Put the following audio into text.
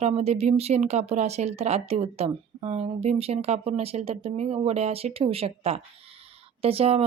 भीमसेन कापूर असेल तर अतिउत्तम. भीमसेन कापूर नसेल तर तुम्ही वड्या असे ठेवू शकता. त्याच्या.